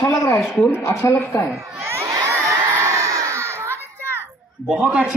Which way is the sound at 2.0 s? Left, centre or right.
Right.